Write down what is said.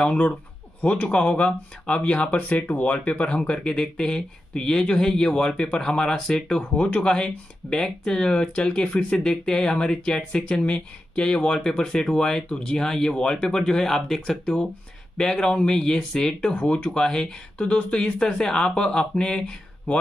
Download हो चुका होगा। अब यहाँ पर सेट वॉलपेपर हम करके देखते हैं। तो ये जो है ये वॉलपेपर हमारा सेट हो चुका है। बैक चल के फिर से देखते हैं हमारे चैट सेक्शन में क्या ये वॉलपेपर सेट हुआ है। तो जी हाँ, ये वॉलपेपर जो है आप देख सकते हो बैकग्राउंड में ये सेट हो चुका है। तो दोस्तों इस तरह से आप अपने